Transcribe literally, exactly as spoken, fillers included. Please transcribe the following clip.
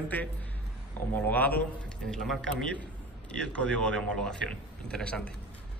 Homologado, aquí tenéis la marca M I R y el código de homologación. Interesante.